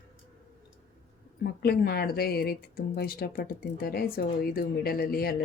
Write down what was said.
ಮಕ್ಳಿಗೆ ಮಾಡಿದ್ರೆ ಈ ರೀತಿ ತುಂಬ ಇಷ್ಟಪಟ್ಟು ತಿಂತಾರೆ. ಸೊ ಇದು ಮಿಡಲಲ್ಲಿ.